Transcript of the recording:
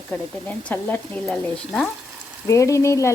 ఇక్కడైతే నేను చల్లటి నీళ్ళలో వేసిన, వేడి నీళ్ళ.